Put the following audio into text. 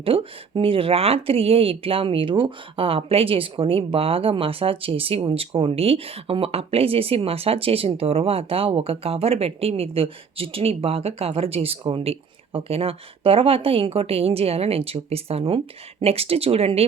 మీరు రాత్రియే ఇట్లా మీరు అప్లై చేసుకొని బాగా మసాజ్ చేసి ఉంచుకోండి. అప్లై చేసి మసాజ్ చేసిన తర్వాత ఒక కవర్ పెట్టి మీరు జుట్టుని బాగా కవర్ చేసుకోండి. ఓకేనా? తర్వాత ఇంకోటి ఏం చేయాలో నేను చూపిస్తాను. నెక్స్ట్ చూడండి.